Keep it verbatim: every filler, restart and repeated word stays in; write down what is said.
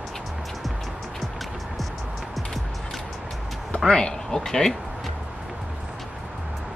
Damn, okay.